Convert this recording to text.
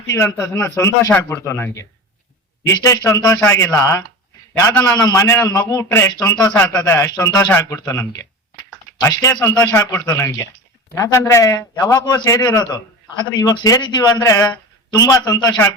ಅಂತ ಸಂತೋಷ ಆಗ್ಬಿಡ್ತು ನನ್ಗೆ. ಇಷ್ಟೆಷ್ಟು ಸಂತೋಷ ಆಗಿಲ್ಲ. ಯಾವ್ದನ್ನ ನಮ್ಮ ಮನೆಯಲ್ಲಿ ಮಗು ಹುಟ್ರೆ ಎಷ್ಟು ಸಂತೋಷ ಆಗ್ತದೆ, ಅಷ್ಟು ಸಂತೋಷ ಆಗ್ಬಿಡ್ತು ನಮ್ಗೆ. ಅಷ್ಟೇ ಸಂತೋಷ ಆಗ್ಬಿಡ್ತು ನನ್ಗೆ. ಯಾಕಂದ್ರೆ ಯಾವಾಗೂ ಸೇರಿರೋದು, ಆದ್ರೆ ಇವಾಗ ಸೇರಿದೀವಿ ಅಂದ್ರೆ ತುಂಬಾ ಸಂತೋಷ.